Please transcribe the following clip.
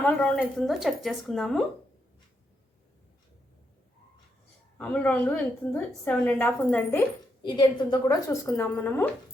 మామూలు రౌండ్ ఎంత ఉందో చెక్ చేసుకుందాము. మామూలు రౌండ్ ఎంత ఉందో 7.5 ఉందండి. ఇది ఎంత ఉందో కూడా చూసుకుందాం మనము.